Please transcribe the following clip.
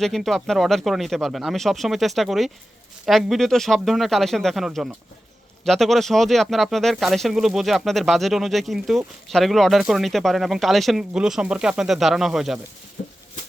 কিন্তু আপনারা অর্ডার করে নিতে পারবেন। আমি সবসময় চেষ্টা করি এক ভিডিওতে সব ধরনের কালেকশন দেখানোর জন্য, যাতে করে সহজেই আপনারা আপনাদের কালেকশনগুলো বুঝে আপনাদের বাজেট অনুযায়ী কিন্তু শাড়িগুলো অর্ডার করে নিতে পারেন এবং কালেকশনগুলো সম্পর্কে আপনাদের ধারণা হয়ে যাবে।